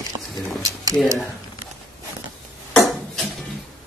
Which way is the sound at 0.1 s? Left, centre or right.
Right.